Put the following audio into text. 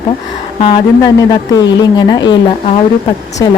അപ്പോൾ ആദ്യം തന്നെ ഇതാ തേയില ഇങ്ങനെ ഇല, ആ ഒരു പച്ച ഇല.